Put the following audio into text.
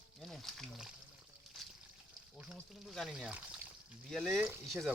এনে ও সমস্ত কিন্তু জানি না, বিয়ালে ইসে যাব।